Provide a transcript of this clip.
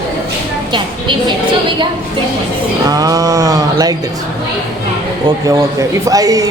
Can we made. So we got 3 points. Like that. Okay. If I